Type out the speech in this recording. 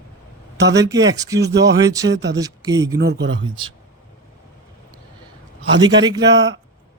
তাদেরকে এক্সকিউজ দেওয়া হয়েছে, তাদেরকে ইগনোর করা হয়েছে। আধিকারিকরা।